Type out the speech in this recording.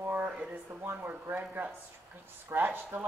It is the one where Greg got scratched the